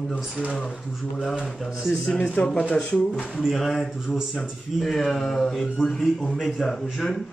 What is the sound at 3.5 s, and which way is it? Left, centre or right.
A man's voice, centre.